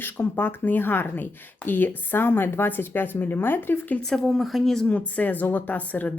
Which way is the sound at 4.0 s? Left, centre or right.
Centre.